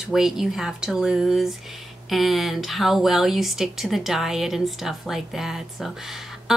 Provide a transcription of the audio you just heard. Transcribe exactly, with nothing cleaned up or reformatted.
Weight you have to lose and how well you stick to the diet and stuff like that. So.